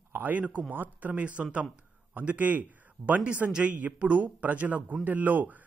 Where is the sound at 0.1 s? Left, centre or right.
Right.